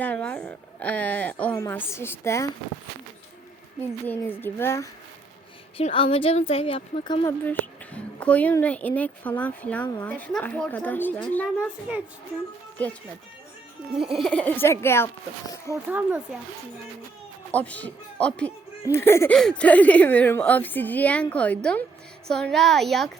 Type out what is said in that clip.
Var. Olmaz işte. Bildiğiniz gibi. Şimdi amacımız ev yapmak ama bir koyun ve inek falan filan var. Defne, portalın arkadaşlar. içinden nasıl geçtin? Geçmedim. Şaka yaptım. Portal nasıl yaptın yani? Söyleyemiyorum. Obsidiyen koydum. Sonra yak.